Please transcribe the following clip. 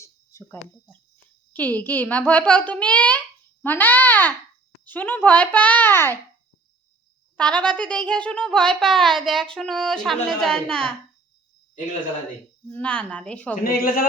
শুকাই। কি কি মা ভয় পাও তুমি? মানা শুনু ভয় পায়, তারাবাতি দেখে শুনু ভয় পায়। দেখ শুনু সামনে যায় না। এগুলা জ্বালা দেই। না না রে সব। এগুলা জ্বালা।